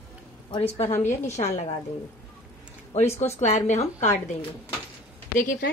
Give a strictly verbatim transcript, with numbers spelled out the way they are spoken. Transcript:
और इस पर हम ये निशान लगा देंगे और इसको स्क्वायर में हम काट देंगे। देखिए फ्रेंड।